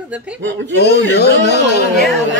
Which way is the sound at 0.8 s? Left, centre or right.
Left.